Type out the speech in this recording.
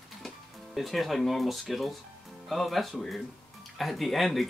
It tastes like normal Skittles. Oh, that's weird. At the end, it